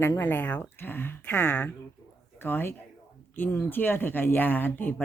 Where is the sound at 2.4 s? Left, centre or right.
Left.